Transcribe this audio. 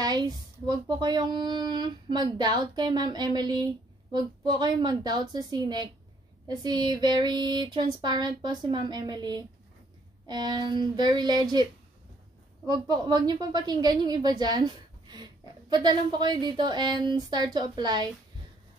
Guys, wag po kayong mag-doubt kay Ma'am Emily. Wag po kayong mag-doubt sa CNEC. Kasi very transparent po si Ma'am Emily. And very legit. Wag niyo po pakinggan yung iba dyan. Punta lang po kayo dito and start to apply.